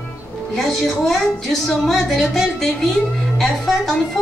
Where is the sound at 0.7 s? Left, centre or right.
Centre.